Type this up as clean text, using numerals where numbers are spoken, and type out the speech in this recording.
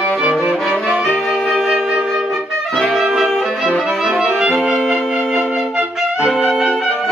(no speech)